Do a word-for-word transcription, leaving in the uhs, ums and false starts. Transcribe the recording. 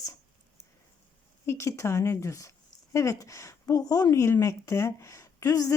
İki tane düz. Evet, bu on ilmekte düz.